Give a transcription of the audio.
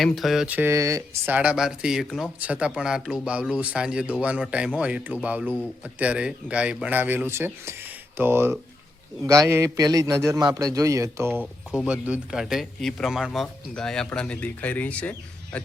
Time થયો છે 12:30થી 1નો, છતાં પણ આટલું બાવલું સાંજે દોવાનો ટાઈમ હોય એટલું બાવલું અત્યારે ગાય બનાવેલું છે. તો ગાય એ પહેલી જ નજરમાં આપણે જોઈએ તો ખૂબ જ દૂધ કાઢે એ પ્રમાણમાં ગાય આપણને દેખાઈ રહી છે.